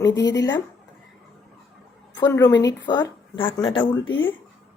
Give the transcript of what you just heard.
দিয়ে দিলাম। 15 মিনিট পর ঢাকনাটা উল্টিয়ে।